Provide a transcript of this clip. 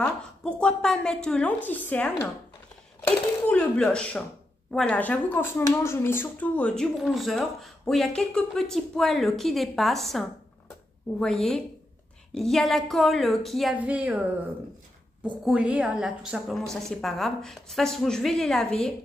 Pourquoi pas mettre l'anti-cerne? Et puis pour le blush, voilà, j'avoue qu'en ce moment, je mets surtout du bronzer. Bon, il y a quelques petits poils qui dépassent, vous voyez. Il y a la colle qui avait pour coller, hein, là, tout simplement, ça, c'est pas grave. De toute façon, je vais les laver.